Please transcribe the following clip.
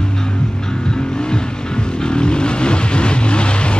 (no speech)